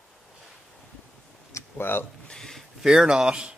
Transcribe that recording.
Well, fear not.